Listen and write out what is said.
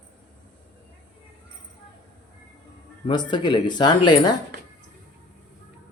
मस्त केलं की सांडलंय ना.